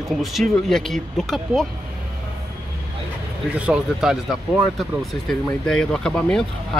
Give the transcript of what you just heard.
Combustível e aqui do capô. Veja só os detalhes da porta para vocês terem uma ideia do acabamento.